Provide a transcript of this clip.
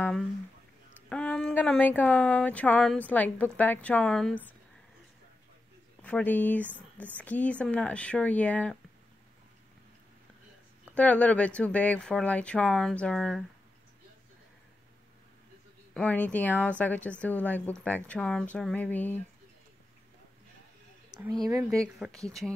I'm gonna make charms, like book bag charms for these. The skis, I'm not sure yet. They're a little bit too big for like charms or anything else. I could just do like book bag charms, or maybe, I mean, even big for keychain.